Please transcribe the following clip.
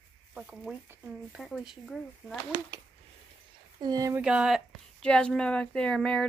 Like a week, and apparently she grew in that week. And then we got Jasmine back there, Meredith.